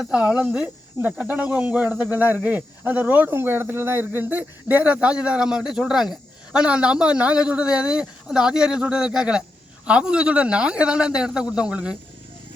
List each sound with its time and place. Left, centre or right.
0.0 s a man's voice: centre